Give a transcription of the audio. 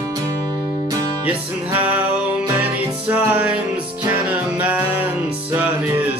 Yes, and how many times can a man turn his